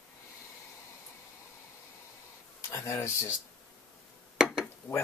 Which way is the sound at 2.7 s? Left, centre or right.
Left.